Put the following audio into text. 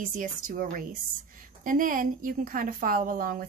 Easiest to erase. And then you can kind of follow along with